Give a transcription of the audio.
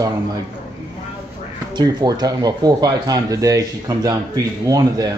On them like 3 or 4 times, well, 4 or 5 times a day. She comes down and feeds one of them.